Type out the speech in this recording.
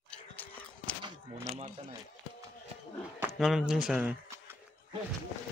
Nang ning sa.